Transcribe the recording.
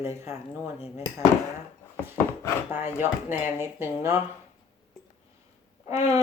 เลยค่ะนวดเห็นไหมคะ ป้าเยาะแนนนิดนึงเนาะ